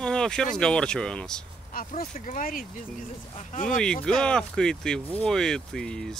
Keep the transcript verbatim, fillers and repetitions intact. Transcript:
Она вообще разговорчивая у нас. А, просто говорит без... без... Ага, ну и гавкает, и воет, и